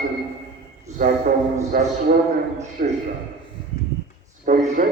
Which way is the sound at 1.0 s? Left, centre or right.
Right.